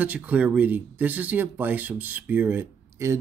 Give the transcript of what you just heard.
Such a clear reading. This is the advice from Spirit.